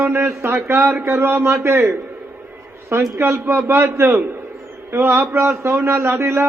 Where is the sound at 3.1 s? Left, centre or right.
Right.